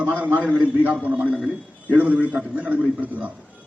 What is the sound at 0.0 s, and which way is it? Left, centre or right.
A man's voice, right.